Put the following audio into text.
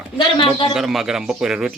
ગરમા ગરમ. ગરમા ગરમ બપોરે રોટલી.